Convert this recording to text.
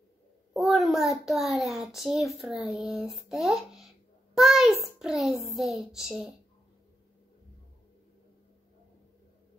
Următoarea cifră este 14.